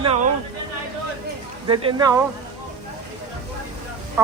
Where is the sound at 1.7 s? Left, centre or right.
Centre.